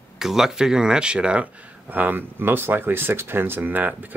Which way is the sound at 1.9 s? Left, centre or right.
Right.